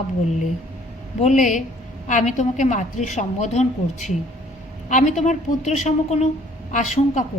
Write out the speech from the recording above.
বললে, আমি তোমাকে মাতৃ সম্বোধন করছি, আমি তোমার পুত্র সম কোনো আশঙ্কা।